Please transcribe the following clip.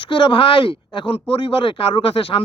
করে ভাই এখন পরিবারে কারোর কাছে শান্তি।